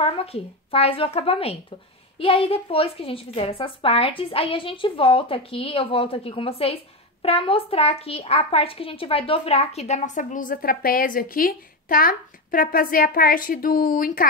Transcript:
Forma aqui, faz o acabamento. E aí, depois que a gente fizer essas partes, aí a gente volta aqui, eu volto aqui com vocês pra mostrar aqui a parte que a gente vai dobrar aqui da nossa blusa trapézio aqui, tá? Pra fazer a parte do encaixe.